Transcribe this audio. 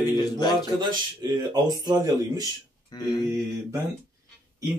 Bu belki. Arkadaş Avustralyalıymış. Ben.